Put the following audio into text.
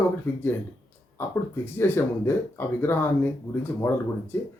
ఒకటి ఫిక్స్ చేయండి. అప్పుడు ఫిక్స్ చేసే ముందే ఆ విగ్రహాన్ని గురించి, మోడల్ గురించి.